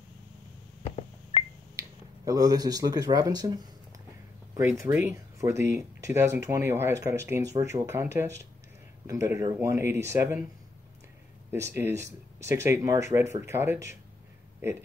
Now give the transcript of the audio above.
Hello, this is Lucas Robinson, grade 3 for the 2020 Ohio Scottish Games Virtual Contest, competitor 187. This is 6-8 Marsh Redford Cottage. It